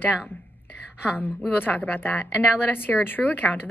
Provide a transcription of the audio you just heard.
Down. Hum, we will talk about that. And now let us hear a true account of